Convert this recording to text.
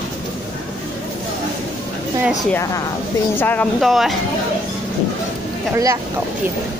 咩事啊？變晒咁多嘅，有 LEGO 店。